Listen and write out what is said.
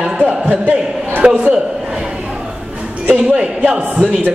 两个肯定都是因为要死你。